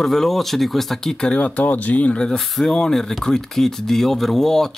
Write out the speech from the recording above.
Veloce di questa chicca arrivata oggi in redazione, il Recruit Kit di Overwatch.